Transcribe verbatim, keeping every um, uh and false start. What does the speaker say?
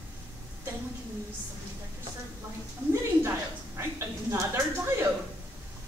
Then we can use semiconductors for light emitting diodes, right? Another diode.